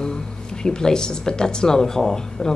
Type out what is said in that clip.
A few places, but that's another haul.